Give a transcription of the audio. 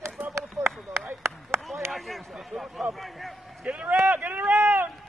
Get it around, get it around!